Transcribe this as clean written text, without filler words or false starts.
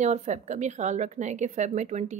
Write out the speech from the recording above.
और फेब का भी ख्याल रखना है कि फेब में 20।